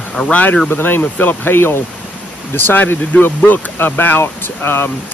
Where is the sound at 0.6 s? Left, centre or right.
Left.